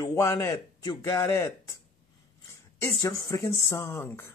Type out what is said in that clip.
You want it, you got it. It's your freaking song.